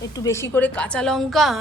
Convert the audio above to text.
একটু বেশি করে কাঁচা লঙ্কা।